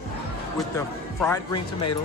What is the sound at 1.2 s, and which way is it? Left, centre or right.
Speech, centre.